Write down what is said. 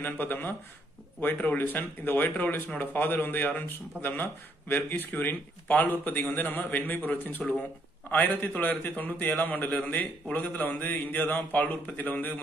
என்னன்னு பார்த்தோம்னா white revolution. இந்த ஒயிட் ரெவல்யூஷனோட ஃபாதர் வந்து யாருன்னு பார்த்தோம்னா வெர்கிஸ் கியூரின். பால் உற்பத்திக்கு வந்து நம்ம வெண்மை புரட்சின்னு சொல்லுவோம். 1997ஆம் ஆண்டுல இருந்தே உலகத்துல வந்து இந்தியா தான் பால் உற்பத்தியில வந்து